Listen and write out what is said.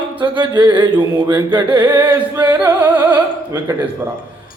జేయుము Venkateswara Venkateswara.